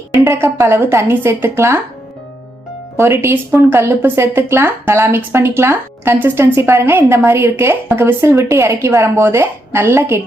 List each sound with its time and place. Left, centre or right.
0.3 s speech: right
3.0 s speech: right